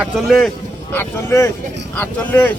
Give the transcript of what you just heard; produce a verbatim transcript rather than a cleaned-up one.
আটচল্লিশ, আটচল্লিশ, আটচল্লিশ।